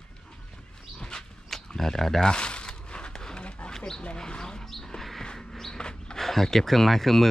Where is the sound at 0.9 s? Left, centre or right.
Centre.